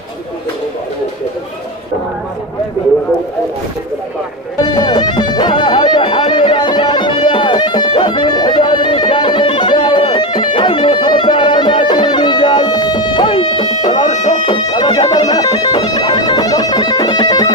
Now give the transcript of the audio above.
هذا حالي.